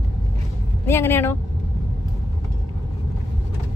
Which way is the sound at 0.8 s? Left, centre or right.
Centre.